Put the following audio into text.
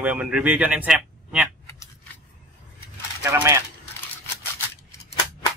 Về mình review cho anh em xem nha. Caramel.